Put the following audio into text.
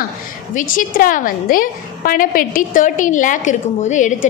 விசித்ரா வந்து பணப்பெட்டி 13 லேக் இருக்கும்போது எடுத்து.